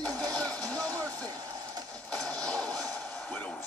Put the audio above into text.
Invaders no mercy! Widow.